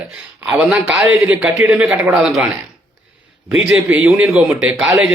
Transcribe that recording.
அவன் தான் காலேஜுக்கு கட்டிடமே கட்டக்கூடாதுன்றானே. BJP union government college.